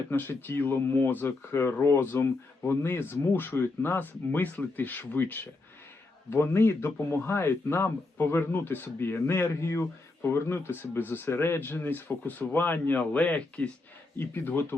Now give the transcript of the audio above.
Наше тіло, мозок, розум, вони змушують нас мислити швидше. Вони допомагають нам повернути собі енергію, повернути собі зосередженість, фокусування, легкість і підготувати.